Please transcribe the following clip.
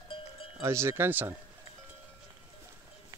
Ahí se cansan.